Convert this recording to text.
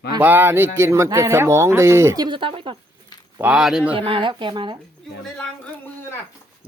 ปลานี่กินมันจะสมองดี จิ้มสตาร์ทไว้ก่อน ปลานี่มัน แกมาแล้วแกมาแล้ว อยู่ในรังเครื่องมือนะ